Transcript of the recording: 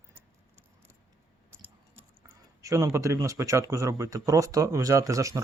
Що нам потрібно спочатку зробити? Просто взяти, зашнурувати.